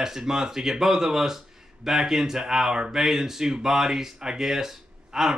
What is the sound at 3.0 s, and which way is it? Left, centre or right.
Speech, centre.